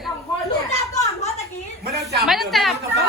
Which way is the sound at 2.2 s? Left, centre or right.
Centre.